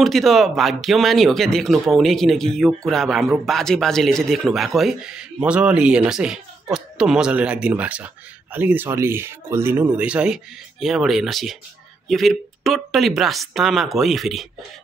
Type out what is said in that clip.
मूर्ति त भाग्यमानी हो क्या देख्नु पाउने, किनकि यो कुरा अब हाम्रो बाजे बाजेले चाहिँ देख्नु भएको है। मजाले हेर्नुहोस् है, कस्तो मजाले राखिदिनु भएको छ। अलिकति सरले खोलिदिनु पनि हुँदैछ है। यहाँबाट हेर्नुहोस्, यो फेरि टोटली ब्रास तामाको है। फेरि।